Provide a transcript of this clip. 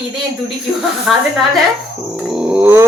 இதயம் துடிக்கும். அதனால. ஓ.